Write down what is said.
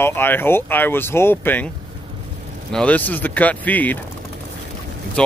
I was hoping. Now this is the cut feed. It's